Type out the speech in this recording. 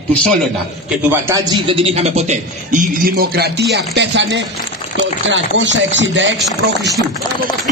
Του Σόλωνα και του Βατάτζη δεν την είχαμε ποτέ. Η δημοκρατία πέθανε το 366 π.Χ.